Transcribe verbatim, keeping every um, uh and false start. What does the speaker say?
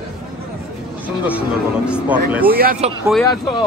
সুন্দর সুন্দর বলদ, স্পটলেস। কই আছো কই আছো?